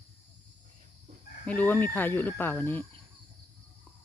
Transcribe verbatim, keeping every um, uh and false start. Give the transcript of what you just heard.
ไม่รู้ว่ามีพายุหรือเปล่าวันนี้